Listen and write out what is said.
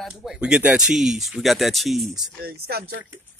We get that cheese. We got that cheese. Yeah, you just gotta jerk it.